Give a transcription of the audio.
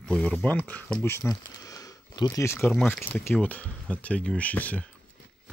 Повербанк обычно. Тут есть кармашки такие вот оттягивающиеся.